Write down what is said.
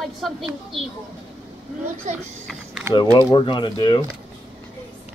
Like something evil. Looks like. So what we're going to do.